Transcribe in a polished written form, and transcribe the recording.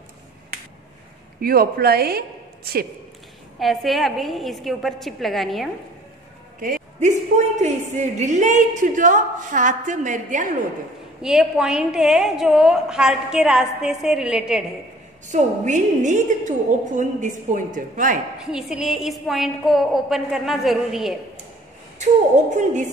You apply chip. ऐसे अभी इसके ऊपर चिप लगानी है। Okay. This point is related to the heart meridian road. ये पॉइंट है जो हार्ट के रास्ते से रिलेटेड है। So we need to open this point, right? इसलिए इस पॉइंट को ओपन करना जरूरी है। To open this